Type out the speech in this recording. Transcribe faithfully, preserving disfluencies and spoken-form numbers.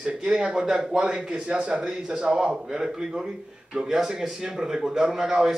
Se quieren acordar cuál es el que se hace arriba y se hace abajo, porque yo lo explico aquí, lo que hacen es siempre recordar una cabeza.